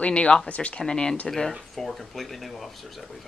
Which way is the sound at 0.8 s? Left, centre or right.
Centre.